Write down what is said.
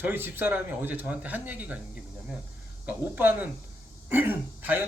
저희 집사람이 어제 저한테 한 얘기가 있는 게 뭐냐면, 그러니까 오빠는 다이어트.